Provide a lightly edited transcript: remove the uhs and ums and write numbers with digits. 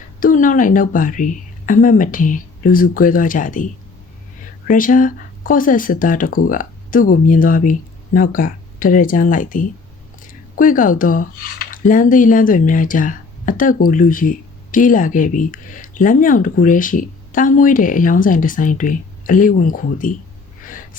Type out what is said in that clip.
သူ့နောက်လိုက်နောက်ပါတွေအမှတ်မထင်လူစုကွဲသွားကြသည်။ရုရှားကော့ဆက်စစ်သားတစ်ခုကသူ့ကိုမြင်သွားပြီးနောက်ကတရကြမ်းလိုက်သည်။ကွေ့ကောက်သောလမ်းသေးလမ်းသွယ်များကြားအသက်ကိုလု၍ပြေးလာခဲ့ပြီးလမ်းမြောင်တစ်ခုတည်းရှိသားမွေးတဲ့အယောင်းဆိုင်တစ်ဆိုင်တွင်အလေးဝင်ခိုသည်။